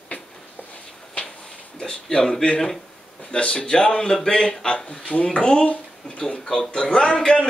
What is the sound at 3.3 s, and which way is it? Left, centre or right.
Speech, left.